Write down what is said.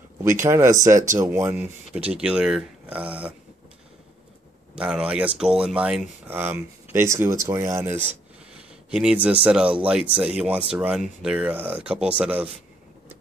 Will be kind of set to one particular, I don't know, I guess goal in mind. Basically what's going on is he needs a set of lights that he wants to run. They're a couple set of